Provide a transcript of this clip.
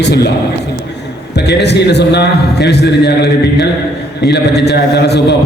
சொல்லலாம். இப்போ கெமிஸ்ட்ரின்னு சொன்னால் கெமிஸ்ட்ரி தெரிஞ்சாக்கள் இருப்பீங்க, நீல பச்சை சாயத்தால் சூப்பர்.